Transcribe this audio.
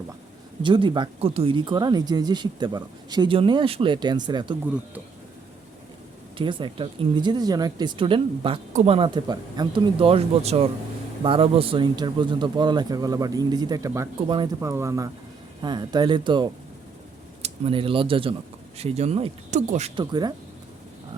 যদি বাক্য তৈরি করা নিজে নিজে শিখতে পারো। সেই জন্যই আসলে টেন্সের এত গুরুত্ব, ঠিক আছে? একটা ইংরেজিতে যেন একটা স্টুডেন্ট বাক্য বানাতে পারে। এখন তুমি 10 বছর, 12 বছর ইন্টার পর্যন্ত পড়ালেখা করলা, বাট ইংরেজিতে একটা বাক্য বানাইতে পারলা না, হ্যাঁ, তাইলে তো মানে এটা লজ্জাজনক। সেই জন্য একটু কষ্ট করে।